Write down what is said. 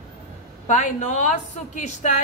Pai nosso que estás